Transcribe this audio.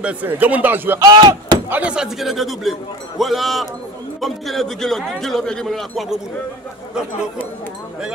Bèl sen, gen moun pa jwe. Ah! Ane sa di kene dedouble. Voilà. Kòm di kene gen lòt règleman nan lakou a pran pou nou. Pran pou nou ankò.